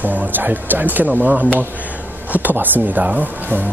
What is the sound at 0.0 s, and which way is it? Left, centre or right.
Speech, right.